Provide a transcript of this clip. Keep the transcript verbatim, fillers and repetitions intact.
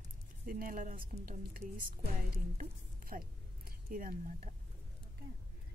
దీన్ని ఎలా రాసుకుంటాం? Three square into five ఇదన్నమాట. ఓకే.